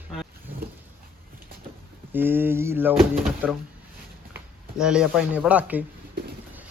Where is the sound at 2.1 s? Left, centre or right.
Centre.